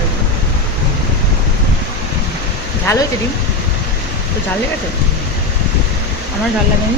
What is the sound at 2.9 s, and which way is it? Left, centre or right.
Speech, centre.